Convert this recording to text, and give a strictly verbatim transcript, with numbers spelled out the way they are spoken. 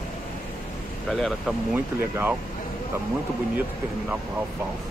Galera, tá muito legal, tá muito bonito o terminal Curral Falso.